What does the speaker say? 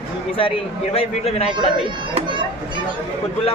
ఈసారి 20 ఫీట్ల వినాయకుడు అండి. కుత్బుల్లా.